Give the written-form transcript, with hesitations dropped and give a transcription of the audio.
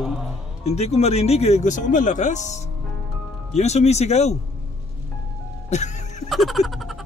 Hindi ko marinig eh. Gusto ko malakas. Yung sumisigaw.